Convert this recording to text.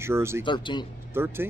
Jersey. 13. 13?